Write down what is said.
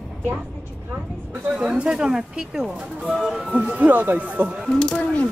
면세점의 피규어. 건프라가 있어. 은근히.